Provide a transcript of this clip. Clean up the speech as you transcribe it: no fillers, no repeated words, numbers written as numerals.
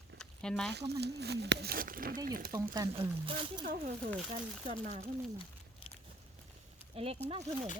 เห็นไหม ก็มันไม่ได้อยู่ตรงกันเออ ตอนที่เขาเห่อๆกันชวนมาก็ไม่มา ไอเล็กมันน่าคือเหมือน